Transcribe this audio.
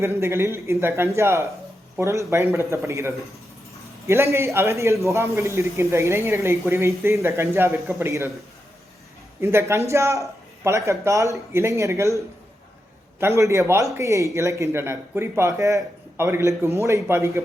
விருந்துகளில் இந்த கஞ்சா பொருள் பயன்படுத்தப்படுகிறது. இலங்கை அகதிகள் முகாம்களில் இருக்கின்ற இளைஞர்களை குறிவைத்து இந்த கஞ்சா விற்கப்படுகிறது. இந்த கஞ்சா பழக்கத்தால் இளைஞர்கள் தங்களுடைய வாழ்க்கையை இழக்கின்றனர். குறிப்பாக அவர்களுக்கு மூளை பாதிக்க.